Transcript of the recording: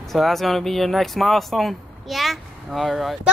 So that's going to be your next milestone? Yeah. All right.